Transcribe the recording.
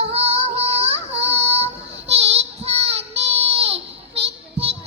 হো হো হো, এখানে মিথ্যে।